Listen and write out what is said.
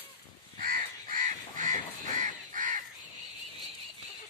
(no speech)